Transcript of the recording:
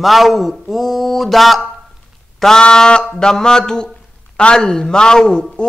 Mau'uda, ta dammatu, al-mau'udatu.